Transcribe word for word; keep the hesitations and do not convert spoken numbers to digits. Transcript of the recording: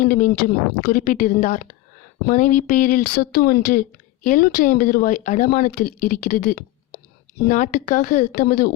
வேண்டும் என்றும் குறிப்பிட்டிருந்தார். மனைவி பெயரில் சொத்து ஒன்று எழுநூற்றி ஐம்பது ரூபாய் அடமானத்தில் இருக்கிறது. நாட்டுக்காக தமது.